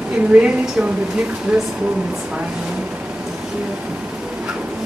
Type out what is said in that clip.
In reality, on the big dress school, it's fine. Here.